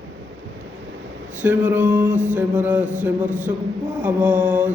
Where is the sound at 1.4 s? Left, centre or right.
Centre.